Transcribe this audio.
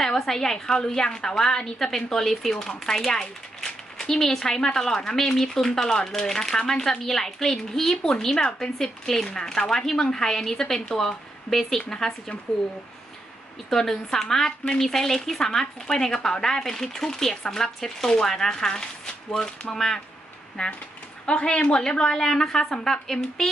แต่ว่าไซส์ใหญ่เข้าหรือยัง แต่ว่าอันนี้จะเป็นตัว refill ของไซส์ใหญ่ ที่เมย์ใช้มาตลอดนะ เมย์มีตุนตลอดเลยนะคะ มันจะมีหลายกลิ่นที่ญี่ปุ่นนี่แบบเป็น10กลิ่นนะแต่ว่าที่เมืองไทยอันนี้จะเป็นตัว basic นะคะ สีชมพู อีกตัวหนึ่งสามารถมันมีไซส์เล็กที่สามารถพกไปในกระเป๋าได้เป็นทิชชู่เปียกสำหรับเช็ดตัวนะคะ work มากๆนะ โอเค หมดเรียบร้อยแล้วนะคะสำหรับ Empty.